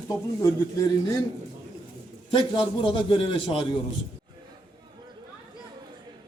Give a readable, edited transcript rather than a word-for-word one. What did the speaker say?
Toplum örgütlerinin tekrar burada göreve çağırıyoruz.